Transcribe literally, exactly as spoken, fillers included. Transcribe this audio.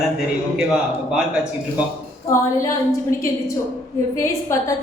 தான் தெரியும். ஓகேவா? இப்போ பால் காய்ச்சிக்கிட்டு இருக்கோம். காலையில் அஞ்சு மணிக்கு எந்திரிச்சோம். என் ஃபேஸ் பார்த்தா.